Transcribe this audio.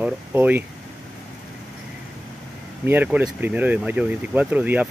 Hoy, miércoles 1 de mayo 24, día.